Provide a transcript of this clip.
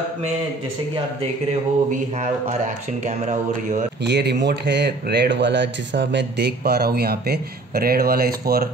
में जैसे कि आप देख रहे हो, we have our action camera over here. ये रिमोट है रेड वाला, जैसा मैं देख पा रहा हूँ यहाँ पे रेड वाला is for.